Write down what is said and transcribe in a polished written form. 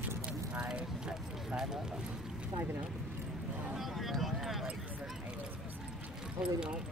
5 up. 5 and up. They don't have like certain ages. Oh, they don't?